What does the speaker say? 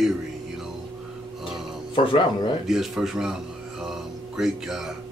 You know. First rounder, right? Yes, first rounder. Great guy.